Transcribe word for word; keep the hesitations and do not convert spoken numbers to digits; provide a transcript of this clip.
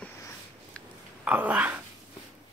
Allah.